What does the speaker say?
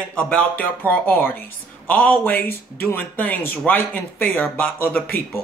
About their priorities, always doing things right and fair by other people.